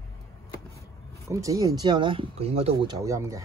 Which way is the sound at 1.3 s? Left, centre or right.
Centre.